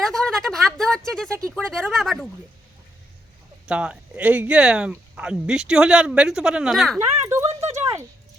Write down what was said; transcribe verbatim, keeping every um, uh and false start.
বেরোতে হলে তাকে ভাবতে হচ্ছে যে সে কি করে বেরোবে, আবার ঢুকবে। তা এই যে আর বৃষ্টি হলে আর বেরোতে পারেন না? না। না, ডুবন্ত জল।